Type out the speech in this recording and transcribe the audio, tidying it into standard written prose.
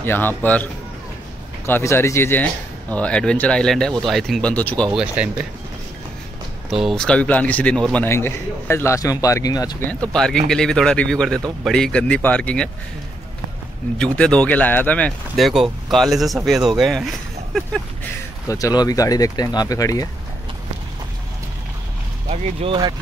यहाँ पर काफ़ी सारी चीज़ें हैं। एडवेंचर आइलैंड है, वो तो I think बंद हो चुका होगा इस टाइम पे, तो उसका भी प्लान किसी दिन और बनाएंगे। आज लास्ट में हम पार्किंग में आ चुके हैं, तो पार्किंग के लिए भी थोड़ा रिव्यू कर देता हूँ। बड़ी गंदी पार्किंग है, जूते धो के लाया था मैं, देखो काले से सफ़ेद हो गए हैं। तो चलो अभी गाड़ी देखते हैं कहाँ पे खड़ी है। बाकी जो है।